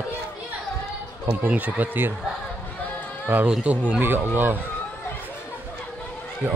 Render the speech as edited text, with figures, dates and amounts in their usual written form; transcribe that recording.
Kampung Cipetir. Runtuh bumi ya Allah. Ya.